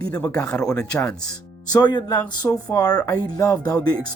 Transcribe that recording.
Di na magkakaroon ng chance. So yun lang, so far, I loved how they